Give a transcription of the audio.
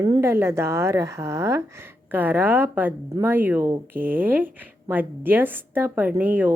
ಮಂಡಲಧಾರಃ ಕರಪದ್ಮಯೋಗೆ ಮಧ್ಯಸ್ಥಫಣಿಯೋ.